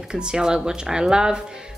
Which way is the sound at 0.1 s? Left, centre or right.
Right.